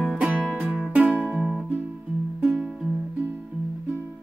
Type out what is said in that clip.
(no speech)